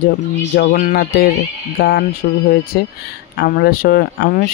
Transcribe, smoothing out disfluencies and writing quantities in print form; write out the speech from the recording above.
জগন্নাথের গান শুরু হয়েছে। আমি।